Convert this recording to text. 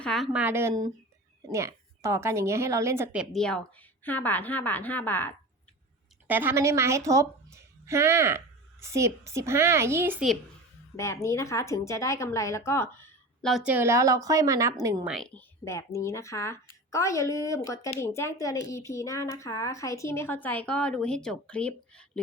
คะ มาเดิน เนี่ยต่อกันอย่างเงี้ยให้เราเล่น step เดียว 5 บาท 5 บาท 5 บาท แต่ถ้ามันไม่มาให้ทบ 5 10 15 20 แบบนี้นะคะ ถึงจะได้กำไรแล้วก็ เราเจอแล้วเราค่อยมานับหนึ่งใหม่แบบนี้นะคะ ก็อย่าลืมกดกระดิ่งแจ้งเตือนใน EP หน้านะคะ ใครที่ไม่เข้าใจก็ดูให้จบคลิป